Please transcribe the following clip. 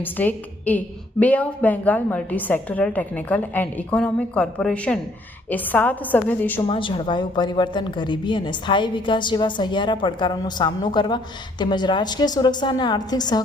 BIMSTEC A Bay of Bengal Multi Sectoral Technical and Economic Cooperation એ સાત સભ્ય દેશોમાં જળવાયુ પરિવર્તન, ગરીબી અને સ્થાયી વિકાસ જેવા સહિયારા પડકારોનો સામનો કરવા તેમજ રાજકીય સુરક્ષા અને આર્થિક.